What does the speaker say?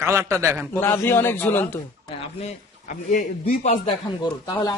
কালারটা দেখান, কত সুন্দর নাভি অনেক ঝুলন্ত। হ্যাঁ, আপনি আপনি দুই পাশ দেখান গরু, তাহলে।